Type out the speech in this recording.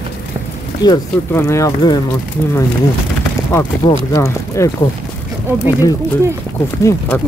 Jer sutra najavljujemo snimanje, ako Bog da, eko obitelj kuhinje. Tako.